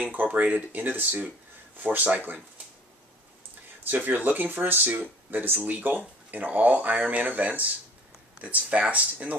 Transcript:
Incorporated into the suit for cycling. So if you're looking for a suit that is legal in all Ironman events, that's fast in the